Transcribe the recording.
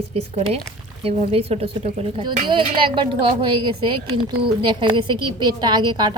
Piece piece করে এভাবেই ছোট ছোট করে। যদিও এগুলো একবার ধোয়া হয়ে গেছে, কিন্তু দেখা গেছে কি পেটটা আগে কাটা।